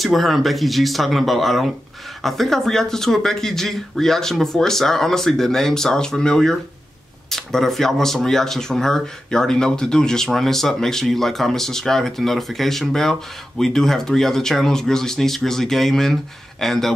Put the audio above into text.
See what her and Becky G's talking about. I think I've reacted to a Becky G reaction before. Honestly, the name sounds familiar. But if y'all want some reactions from her, you already know what to do. Just run this up. Make sure you like, comment, subscribe, hit the notification bell. We do have three other channels, Grizzly Sneaks, Grizzly Gaming, and